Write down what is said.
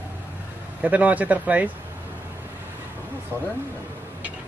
କେତେ ଟଙ୍କା ଅଛି ତାର ପ୍ରାଇସ୍? ସରେନି।